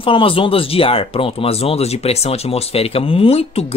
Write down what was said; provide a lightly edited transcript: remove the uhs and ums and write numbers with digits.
Falar umas ondas de ar, pronto, umas ondas de pressão atmosférica muito